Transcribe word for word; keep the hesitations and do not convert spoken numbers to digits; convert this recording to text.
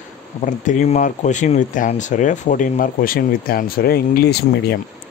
அப்புறம் three mark question with answer, fourteen mark question with answer, English medium.